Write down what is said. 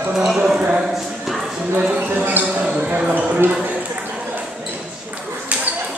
Number 10, 11 Fernando.